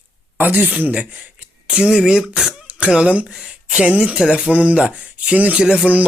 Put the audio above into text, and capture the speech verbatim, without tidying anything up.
Adı üstünde. Çünkü benim kanalım kendi telefonumda. Kendi telefonumda.